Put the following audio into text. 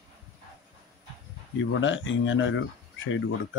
ഇവിടെ ഇങ്ങനെ ഒരു ഷെയ്ഡ് കൊടുക്കുക.